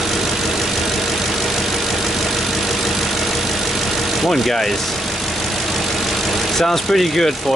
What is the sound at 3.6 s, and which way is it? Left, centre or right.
Vehicle, centre.